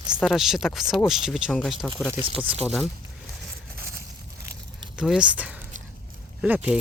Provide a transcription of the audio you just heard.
Starać się tak w całości wyciągać, to akurat jest pod spodem. To jest lepiej.